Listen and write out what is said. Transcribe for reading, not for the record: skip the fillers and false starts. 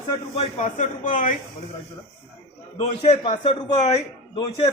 65 रुपये, 65 रुपये, 265 रुपये, 200.